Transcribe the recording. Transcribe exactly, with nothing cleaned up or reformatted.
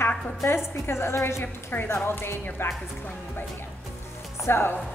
Hack with this, because otherwise you have to carry that all day and your back is killing you by the end. So.